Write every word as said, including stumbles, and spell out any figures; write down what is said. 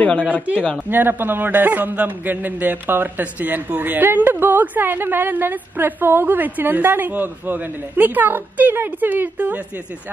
കാണാം, കറക്റ്റ് കാണാം. ഞാനപ്പോ നമ്മളുടെ സ്വന്തം ഗണ്ണിന്റെ പവർ ടെസ്റ്റ് ചെയ്യാൻ പോവുകയാണ്. രണ്ട് ബോക്സ് അതിന്റെ മേലെ എന്താണ് സ്പ്രേ ഫോഗ് വെച്ചിന്? എന്താണ്? ഫോഗ് ഫോഗ് കണ്ടില്ലേ? നീ കറക്റ്റ് അടിച്ച് വീഴ്ത്തു. Yes yes yes.